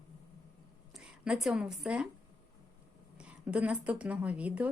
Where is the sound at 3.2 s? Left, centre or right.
Centre.